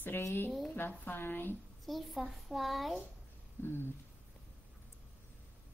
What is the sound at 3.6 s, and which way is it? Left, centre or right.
Speech, left.